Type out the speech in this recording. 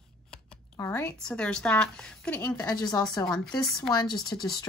All right, so there's that. I'm gonna ink the edges also on this one just to